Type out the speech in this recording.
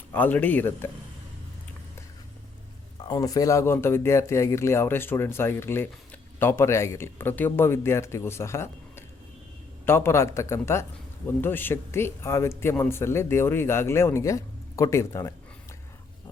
Already ಇರುತ್ತೆ. ಅವನು fail ಆಗುವಂಥ ವಿದ್ಯಾರ್ಥಿ ಆಗಿರಲಿ, ಅವರೇಜ್ ಸ್ಟೂಡೆಂಟ್ಸ್ ಆಗಿರಲಿ, ಟಾಪರೇ ಆಗಿರಲಿ, ಪ್ರತಿಯೊಬ್ಬ ವಿದ್ಯಾರ್ಥಿಗೂ ಸಹ ಟಾಪರ್ ಆಗ್ತಕ್ಕಂಥ ಒಂದು ಶಕ್ತಿ ಆ ವ್ಯಕ್ತಿಯ ಮನಸ್ಸಲ್ಲಿ ದೇವರು ಈಗಾಗಲೇ ಅವನಿಗೆ ಕೊಟ್ಟಿರ್ತಾನೆ.